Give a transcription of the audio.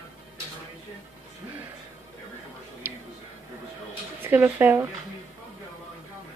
It's gonna fail.